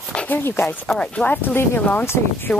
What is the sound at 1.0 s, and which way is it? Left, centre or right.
Speech, left.